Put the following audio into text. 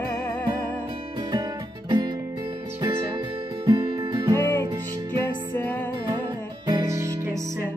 Heç kəsə. Heç kəsə. Heç kəsə.